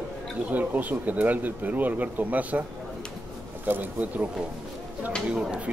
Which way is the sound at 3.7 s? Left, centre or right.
Right.